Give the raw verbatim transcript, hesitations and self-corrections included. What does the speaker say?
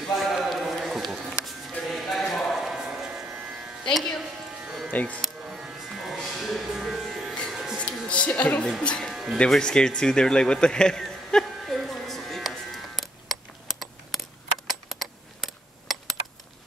Cool, cool. Thank you. Thanks. I'm scared the shit out of They, they were scared too. They were like, what the heck?